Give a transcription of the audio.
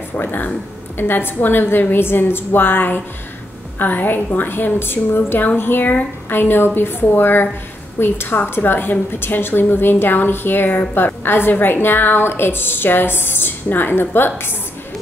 For them. And that's one of the reasons why I want him to move down here. I know before we've talked about him potentially moving down here, but as of right now, it's just not in the books.